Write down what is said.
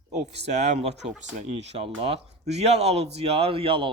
Ofisə, əmlak ofisinə inşallah. Real alıcıya real.